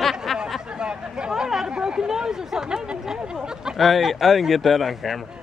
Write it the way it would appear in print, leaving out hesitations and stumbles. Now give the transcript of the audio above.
I had a broken nose or something. That'd been terrible. I didn't get that on camera.